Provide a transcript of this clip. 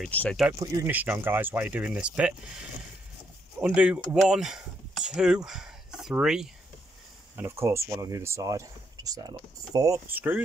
So don't put your ignition on, guys, while you're doing this bit. Undo 1, 2, 3, and of course one on the other side. Just there, look, 4 screws.